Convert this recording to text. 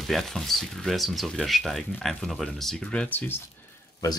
Wert von Secret Rares und so wieder steigen, einfach nur, weil du eine Secret Rare ziehst. Weil sie